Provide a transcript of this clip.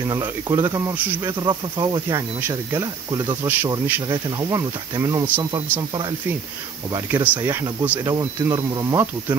كل ده كان مرشوش بقية الرفرف اهوت يعني، ماشي يا رجاله. كل ده اترش ورنيش لغاية هنا أهون، وتحت منه متصنفر بصنفره 2000، وبعد كده سيحنا الجزء دون تنر مرمات وتنر.